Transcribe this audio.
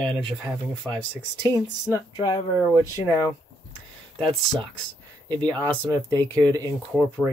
Advantage of having a 5/16 nut driver, which, you know, that sucks. It'd be awesome if they could incorporate.